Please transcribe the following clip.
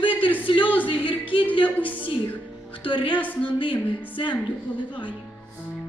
Витер сльози гіркі для усіх, хто рясно ними землю поливає.